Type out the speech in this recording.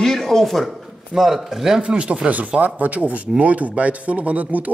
Hierover naar het remvloeistofreservoir, wat je overigens nooit hoeft bij te vullen, want dat moet